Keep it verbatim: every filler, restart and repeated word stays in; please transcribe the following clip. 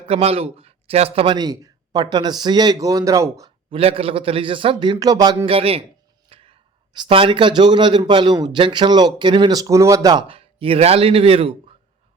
కార్యక్రమాలు చేస్తామని పట్టణ సిఐ గోవిందరావు విలేకరులకు తెలియజేశారు. దీంట్లో భాగంగానే స్థానిక జోగినాథునిపాలెం జంక్షన్లో కెన్విన్ స్కూల్ వద్ద ఈ ర్యాలీని వీరు.